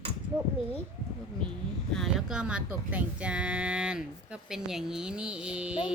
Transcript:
รูปหมี รูปหมีแล้วก็มาตกแต่งจาน ก็เป็นอย่างนี้นี่เอ